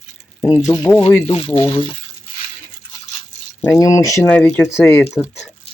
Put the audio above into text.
Він дубовий дубовий. На ньому ще навіть оцей этот.